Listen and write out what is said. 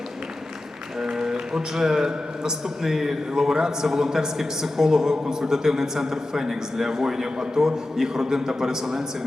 Отже, наступний лауреат – це волонтерський психолого-консультативний центр «Фенікс» для воїнів АТО, їх родин та переселенців.